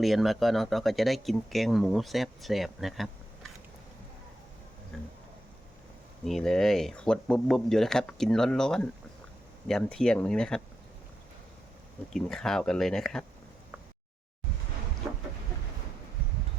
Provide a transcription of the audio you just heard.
เรียนมาก็น้องต๊อกก็จะได้กินแกงหมูแซ่บๆนะครับ นี่เลยฟดบุบๆอยู่นะครับ กินร้อนๆยามเที่ยงนี่นะครับ มากินข้าวกันเลยนะครับ